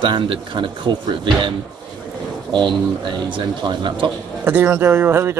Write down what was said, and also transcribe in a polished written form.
Standard kind of corporate VM on a XenClient laptop.